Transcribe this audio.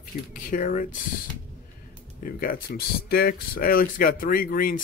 A few carrots. You've got some sticks. Hey, looks got 3 green